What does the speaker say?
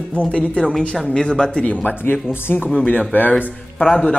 Vão ter literalmente a mesma bateria, uma bateria com 5.000 mAh para durar.